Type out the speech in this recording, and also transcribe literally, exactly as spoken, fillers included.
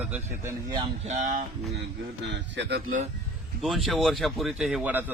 शेत आणि हे आमच्या अं, घर- शेतातलं दोनशे वर्षापूर्वीचं हे वडाचं.